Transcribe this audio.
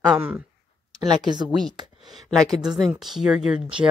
like it's weak, like it doesn't cure your gel.